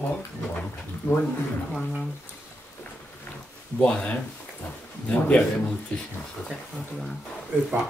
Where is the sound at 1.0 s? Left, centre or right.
Left.